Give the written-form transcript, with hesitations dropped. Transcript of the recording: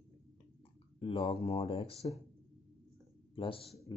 Log mod x plus.